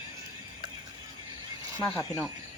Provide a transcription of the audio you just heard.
มาค่ะพี่น้อง